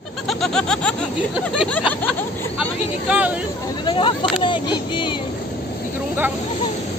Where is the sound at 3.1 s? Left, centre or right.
Centre.